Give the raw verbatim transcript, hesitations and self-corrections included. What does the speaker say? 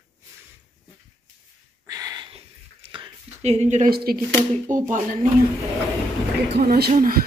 देखदी जेह्ड़ा इस्त्री कीता कोई ओह् पा लैन्नी आं। खाना शाना।